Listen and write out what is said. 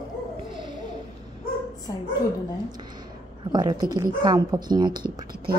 Saiu tudo, né? Agora eu tenho que limpar um pouquinho aqui, porque tem.